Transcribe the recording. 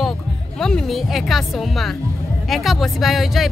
Mummy mi, ẹ káàsán mà, ẹ káàbọ̀ sí Báyọ̀ ọjọ́.